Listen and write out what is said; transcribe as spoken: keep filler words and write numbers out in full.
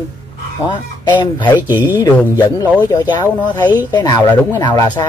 Đó, em phải chỉ đường dẫn lối cho cháu nó thấy cái nào là đúng, cái nào là sai.